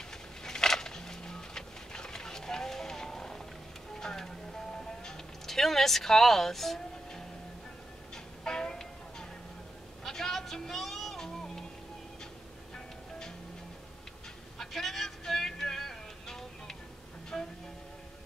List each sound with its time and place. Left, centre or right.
0.4 s music: centre
10.0 s a sound: centre
14.6 s music: centre